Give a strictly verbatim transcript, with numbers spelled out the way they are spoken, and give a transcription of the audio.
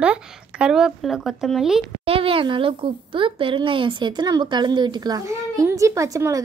கருவேப்பிலை, கொத்தமல்லி, தேவையான அளவுக்கு உப்பு, பெருங்காயம் சேர்த்து நம்ம கலந்து விட்டுக்கலாம். இஞ்சி பச்சை மிளகாய்.